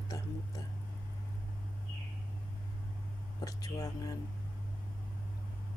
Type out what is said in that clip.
Mutah-mutah perjuangan.